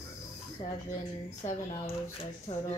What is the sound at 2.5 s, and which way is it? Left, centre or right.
Speech, left.